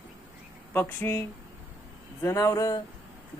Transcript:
पक्षी, जनावरं.